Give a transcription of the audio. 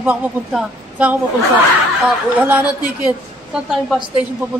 Ba ako papunta? Saan ako papunta? Ah, wala na ticket. Saan tayong bus station papunta?